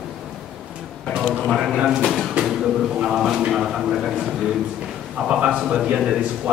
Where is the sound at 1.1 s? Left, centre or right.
Centre.